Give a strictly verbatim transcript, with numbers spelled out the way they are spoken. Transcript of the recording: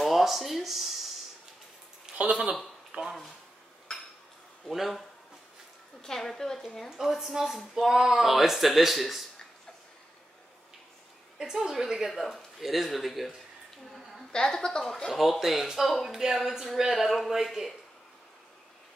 Sauces. Hold it from the bottom. Uno. You can't rip it with your hand? Oh, it smells bomb. Oh, it's delicious. It smells really good though. It is really good. Do I have to put the whole thing? The whole thing. Oh, damn, it's red. I don't like it.